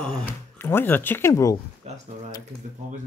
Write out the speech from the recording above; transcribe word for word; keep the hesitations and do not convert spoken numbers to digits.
What is a chicken, bro? That's not right, because the Parmesan.